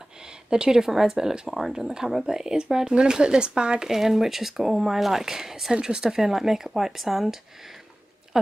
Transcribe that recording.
They're two different reds, but it looks more orange on the camera, but it is red. I'm going to put this bag in, which has got all my like essential stuff in, like makeup wipes and